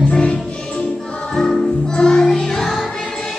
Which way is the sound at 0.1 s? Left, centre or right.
Left.